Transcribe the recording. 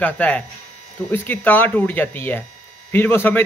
आता है तो इसकी तार टूट जाती है। फिर वो समय।